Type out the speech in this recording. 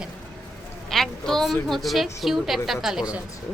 একদম হচ্ছে কিউট একটা কালেকশন।